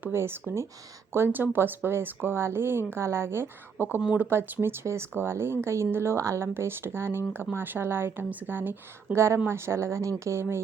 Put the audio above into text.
వేసుకుని కొంచెం పసుపు వేసుకోవాలి. ఇంకా అలాగే ఒక 3 పచ్చిమిర్చి వేసుకోవాలి. ఇంకా ఇందులో అల్లం పేస్ట్ కానీ, ఇంకా మసాలా ఐటమ్స్ కానీ, గరం మసాలా కానీ ఇంకేమి.